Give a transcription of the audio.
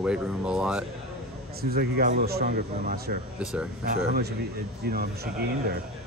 Weight room a lot. Seems like you got a little stronger from last year. Yes, sir, for sure. How much have you, do you know how much you gained or?